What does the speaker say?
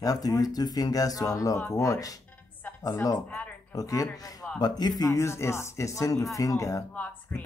You have to use two fingers to unlock. Watch, unlock. Okay, but if you use a single finger, you